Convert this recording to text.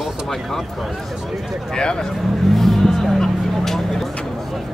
Both of my comp cards. Yeah.